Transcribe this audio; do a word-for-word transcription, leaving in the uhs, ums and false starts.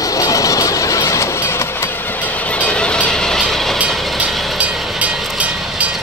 (no speech)